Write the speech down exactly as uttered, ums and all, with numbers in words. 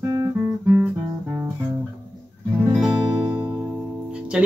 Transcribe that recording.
चलिए।